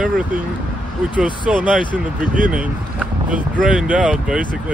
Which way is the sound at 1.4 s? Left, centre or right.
Centre.